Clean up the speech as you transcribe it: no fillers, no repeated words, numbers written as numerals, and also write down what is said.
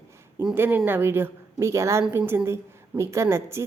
ఇంతేనండి నా వీడియో. మీకు ఎలా అనిపించింది? మీకు నచ్చి.